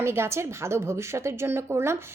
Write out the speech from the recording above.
আমি গাছের ভালো ভবিষ্যতের জন্য করলাম।